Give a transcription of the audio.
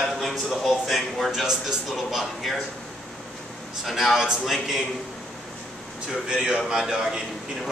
Link to the whole thing or just this little button here. So now it's linking to a video of my dog eating peanut